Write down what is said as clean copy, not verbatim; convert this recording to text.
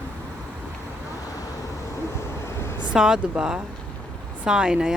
Sadba, Saina.